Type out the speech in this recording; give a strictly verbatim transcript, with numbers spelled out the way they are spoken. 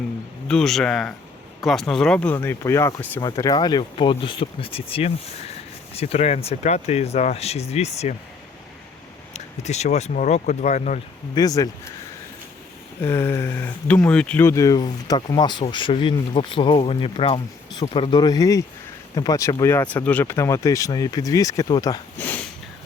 Дуже класно зроблений по якості матеріалів, по доступності цін. Citroen C п'ять за шість тисяч двісті дві тисячі восьмого року, два нуль дизель. Е, Думають люди в- так в масу, що він в обслуговуванні прям супер дорогий. Тим паче бояться дуже пневматичної підвіски тут.